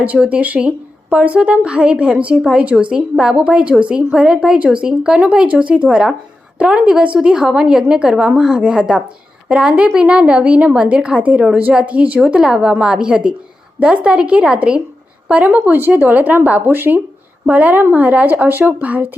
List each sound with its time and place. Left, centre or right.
0.0 s a woman's voice: centre